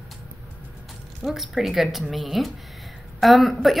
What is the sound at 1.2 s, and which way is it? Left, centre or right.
Speech, centre.